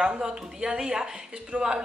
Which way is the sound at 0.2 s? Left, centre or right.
Centre.